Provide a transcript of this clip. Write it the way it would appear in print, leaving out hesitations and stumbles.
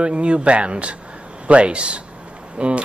New band, Blaze.